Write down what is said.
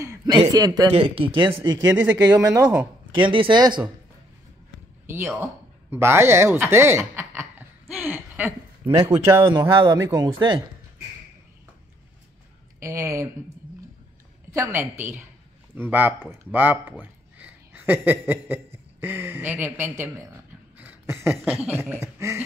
Me siento. ¿Y quién dice que yo me enojo? ¿Quién dice eso? Yo. Vaya, es usted. Me ha escuchado enojado a mí con usted. Son mentiras. Va pues, va pues. De repente me...